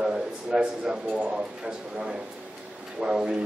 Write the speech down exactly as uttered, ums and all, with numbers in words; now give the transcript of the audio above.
Uh, it's a nice example of transfer learning where we